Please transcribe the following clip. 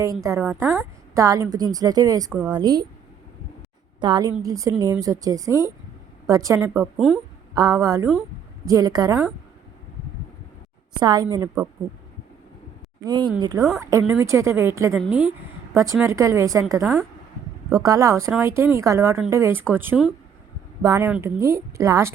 అయిన తర్వాత తాలింపు దినుసులు అయితే వేసుకోవాలి. తాలింపు దినుసులు నేమ్స్ వచ్చేసి పచ్చెనపప్పు, ఆవాలు, జీలకర్ర, సాయి మినపప్పు. నేను ఇందులో ఎండుమిర్చి అయితే వేయట్లేదండి, పచ్చిమిరపకాయలు వేసాను కదా. ఒకవేళ అవసరమైతే మీకు అలవాటు ఉంటే వేసుకోవచ్చు, బాగానే ఉంటుంది. లాస్ట్.